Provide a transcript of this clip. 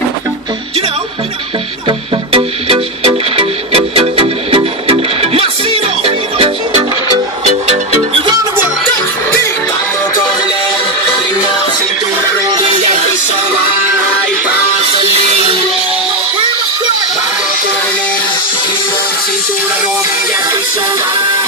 You know, Massimo, we run the world. Vamos con el ritmo, cintura, rodilla, piso, baja y pasa el lindo. Vamos con el ritmo, cintura, rodilla, piso, baja.